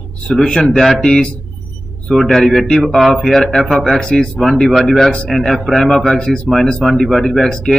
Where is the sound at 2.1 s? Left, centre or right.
Centre.